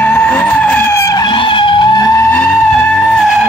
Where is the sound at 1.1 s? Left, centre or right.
Left.